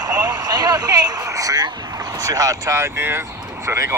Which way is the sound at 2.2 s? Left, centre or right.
Right.